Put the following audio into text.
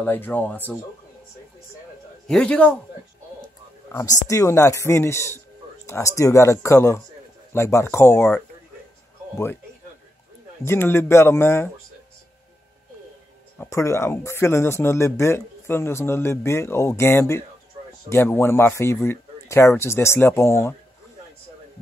I like drawing, so here you go. I'm still not finished. I still got a color like by the card, but getting a little better, man. I'm feeling this one a little bit. Feeling this one a little bit. Oh, Gambit. Gambit, one of my favorite characters that slept on.